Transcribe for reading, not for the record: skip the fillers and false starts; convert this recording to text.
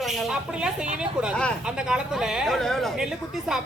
அப்படிலாம் செய்யவே கூடாது. அந்த காலத்துல எவ்வளவு, எவ்வளவு? நெல்லு குத்தி.